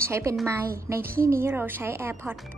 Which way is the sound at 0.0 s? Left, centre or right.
Centre.